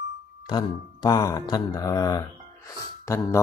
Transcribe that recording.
ท่านป้าท่านอา ท่านน้